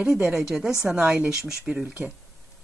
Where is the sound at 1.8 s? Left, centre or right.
Right.